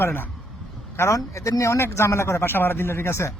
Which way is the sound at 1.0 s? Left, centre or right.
Left.